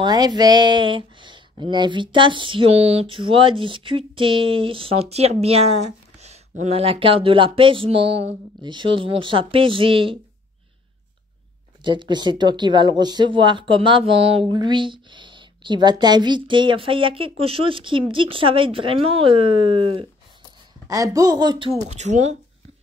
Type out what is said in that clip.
Un verre, une invitation, tu vois, discuter, sentir bien. On a la carte de l'apaisement, les choses vont s'apaiser. Peut-être que c'est toi qui vas le recevoir comme avant, ou lui qui va t'inviter. Enfin, il y a quelque chose qui me dit que ça va être vraiment un beau retour, tu vois.